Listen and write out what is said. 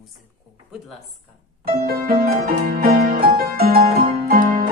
Музику. Будь ласка.